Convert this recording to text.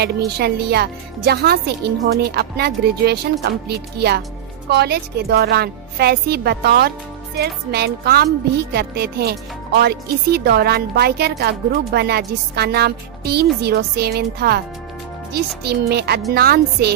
Admission लिया, जहां से इन्होंने अपना ग्रेजुएशन कंप्लीट किया। कॉलेज के दौरान फैसी बतौर सेल्समैन काम भी करते थे और इसी दौरान बाइकर का ग्रुप बना जिसका नाम टीम 07 था, जिस टीम में अदनान से।